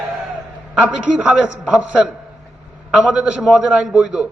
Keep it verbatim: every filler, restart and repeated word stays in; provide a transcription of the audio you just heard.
আপনি কি ভাবে ভাবছেন আমাদের দেশে মদের আইন বৈধ?